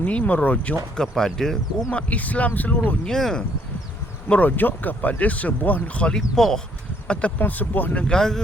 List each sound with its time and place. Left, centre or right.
0.0 s speech: left
0.9 s speech: centre
1.9 s speech: left
3.0 s speech: centre
4.3 s speech: left
6.3 s speech: centre
7.1 s speech: left
8.0 s speech: centre